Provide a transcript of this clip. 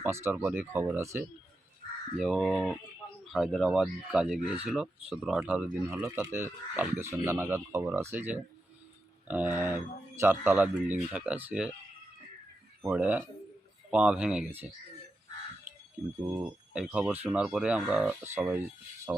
5টার পরে খবর আছে যে ও হায়দ্রাবাদ কাজে গিয়েছিল, 17-18 দিন হলো। তাতে কালকে সন্ধ্যা নাগাদ খবর আসে যে চারতলা বিল্ডিং থাকা সে পড়ে পা ভেঙে গেছে। কিন্তু এই খবর শোনার পরে আমরা সবাই।